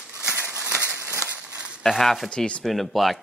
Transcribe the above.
A half a teaspoon of black